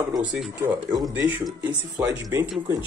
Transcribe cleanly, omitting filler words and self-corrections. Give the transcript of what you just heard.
Pra vocês aqui, ó, eu deixo esse flight bem aqui no cantinho.